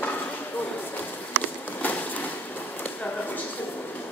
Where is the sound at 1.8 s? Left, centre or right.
Left.